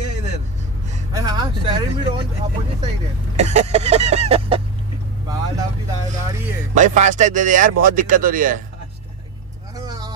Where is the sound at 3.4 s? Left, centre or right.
Right.